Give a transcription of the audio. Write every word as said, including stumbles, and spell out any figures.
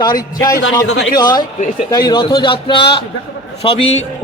তার ইচ্ছায় সব কিছু হয়, তাই রথযাত্রা সবই।